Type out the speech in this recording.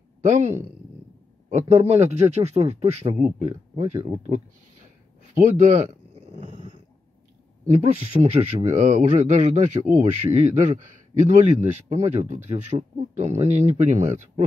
Там от нормальных отличают тем, что точно глупые. Понимаете, вот вплоть до не просто сумасшедшими, а уже даже, знаете, овощи и даже инвалидность. Понимаете, вот, что, ну, там они не понимают.